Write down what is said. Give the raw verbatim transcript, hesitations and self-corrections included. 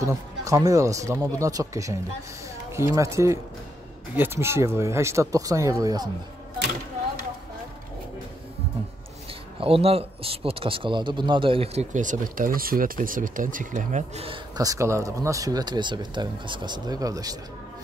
Bunun kameralısıdır, amma bunlar çox qəşəngdir. Qiyməti yetmiş avroya, səksən doxsan avroya yaxındır. Hı. Onlar sport kaskalardır. Bunlar da elektrik velosipedlərin, sürət velosipedlərin çəkiləkmə kaskalarıdır. Bunlar sürət velosipedlərin kaskasıdır, qardaşlar.